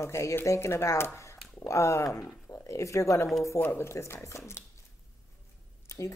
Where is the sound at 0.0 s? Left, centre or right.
Left.